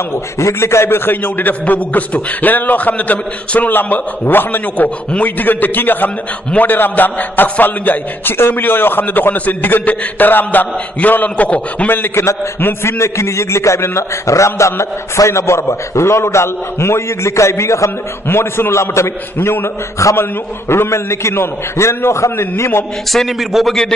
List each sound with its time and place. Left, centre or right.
0.4 s a man's voice: left
12.8 s a man's voice: left
18.3 s a man's voice: left
20.0 s a man's voice: left
20.6 s a man's voice: left